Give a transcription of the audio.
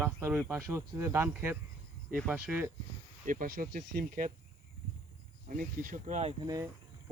রাস্তার ওই পাশে হচ্ছে যে ধান ক্ষেত, এ পাশে হচ্ছে সিম ক্ষেত। মানে কৃষকরা এখানে।